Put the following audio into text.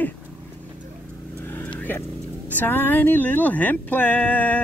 Tiny little hemp plant.